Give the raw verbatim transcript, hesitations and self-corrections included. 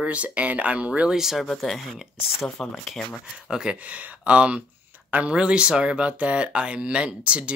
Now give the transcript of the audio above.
And I'm really sorry about that hanging stuff on my camera. Okay, um, I'm really sorry about that. I meant to do.